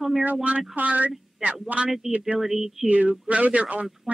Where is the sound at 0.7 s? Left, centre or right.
Right.